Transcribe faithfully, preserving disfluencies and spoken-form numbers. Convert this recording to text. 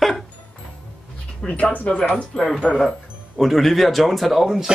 Wie kannst du das ernst bleiben, Alter? Und Olivia Jones hat auch einen